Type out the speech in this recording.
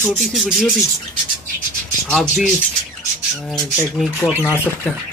छोटी सी वीडियो थी, आप भी इस टेक्निक को अपना सकते हैं।